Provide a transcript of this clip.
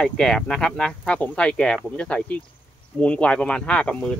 แกบนะครับนะถ้าผมใส่แกบผมจะใส่ที่ มูลควายประมาณ5 กำมือ